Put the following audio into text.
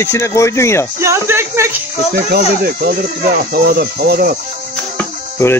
İçine koydun ya. Yandı ekmek. Ekmek kaldırdı. Kaldırıp bir de at havadan. Havadan at. Böyle.